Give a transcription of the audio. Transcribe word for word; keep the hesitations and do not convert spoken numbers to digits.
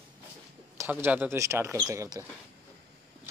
थक जाते थे स्टार्ट करते करते।